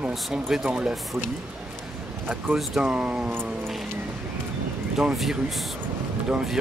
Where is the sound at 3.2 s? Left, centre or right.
Right.